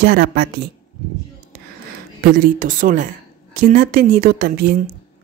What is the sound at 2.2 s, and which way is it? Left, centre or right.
Speech, right.